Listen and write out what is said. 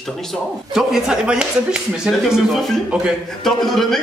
Doch nicht so auf. Doch, jetzt erwischt es mich. Hätte ich um den Fuffi. Okay. Doppelt oder nichts?